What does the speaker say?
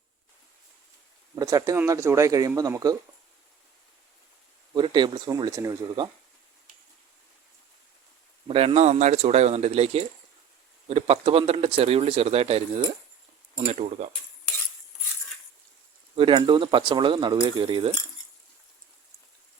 നമ്മുടെ ചട്ടി നന്നായിട്ട് ചൂടായി കഴിയുമ്പോൾ നമുക്ക് ഒരു ടേബിൾ സ്പൂൺ വെളിച്ചെണ്ണ ഒഴിച്ച് കൊടുക്കാം. നമ്മുടെ എണ്ണ നന്നായിട്ട് ചൂടായി വന്നിട്ട് ഇതിലേക്ക് ഒരു 10-12 ചെറിയുള്ളി ചെറുതായിട്ട് അരിഞ്ഞത് ഒന്നിട്ട് കൊടുക്കാം. ഒരു 2-3 പച്ചമുളക് നടുവേ കീറിയത്.